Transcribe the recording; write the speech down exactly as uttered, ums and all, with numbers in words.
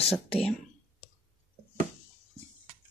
सकते हैं।